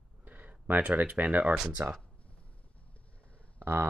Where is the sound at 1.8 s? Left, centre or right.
Right.